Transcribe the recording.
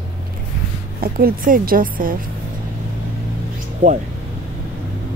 I could say Joseph. Why?